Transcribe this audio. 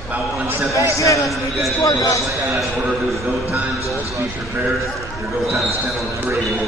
About 177, you guys will go slightly out of order due to go time, so just be prepared. Your go time is 10:03.